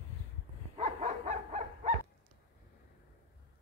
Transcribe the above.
(no speech)